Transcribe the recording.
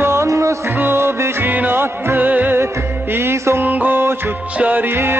Quando sto vicino a te, io songo ciucciariello.